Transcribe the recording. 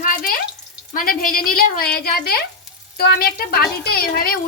ভাবে মানে ভেজে নিলে হয়ে যাবে। তো আমি একটা বাটিতে এইভাবে।